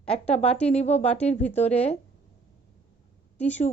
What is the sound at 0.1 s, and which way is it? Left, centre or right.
Speech, left.